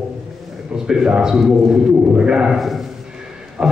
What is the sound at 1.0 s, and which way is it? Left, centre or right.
A man's voice, centre.